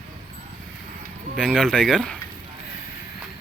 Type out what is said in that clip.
Bengal tiger.